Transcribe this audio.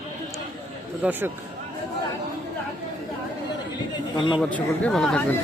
তো দর্শক, ধন্যবাদ সকলকে, ভালো থাকবেন।